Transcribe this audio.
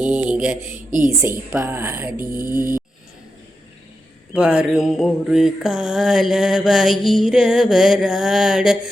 இசை பாடி. வரும் ஒரு கால வயிரவராட.